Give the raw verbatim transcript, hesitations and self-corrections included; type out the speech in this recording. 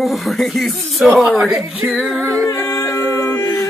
Story Q.